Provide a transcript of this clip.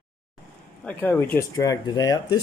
Okay, we just dragged it out. This